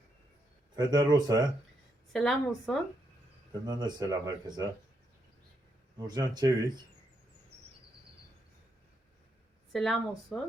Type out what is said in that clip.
Federosa. Selam olsun. Benden de selam herkese. Nurcan Çevik. Selam olsun.